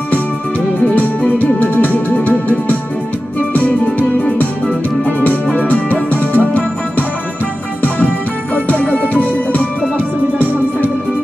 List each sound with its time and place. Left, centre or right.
0.9 s music: left
5.0 s music: left
8.5 s music: left
9.9 s music: right